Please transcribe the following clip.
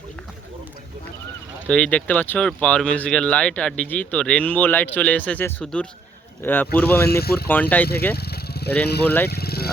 তো এই দেখতে পাচ্ছ পাওয়ার মিউজিকের লাইট আর ডিজি। তো রেনবো লাইট চলে এসেছে সুদূর পূর্ব মেদিনীপুর কন্টাই থেকে রেনবো লাইট।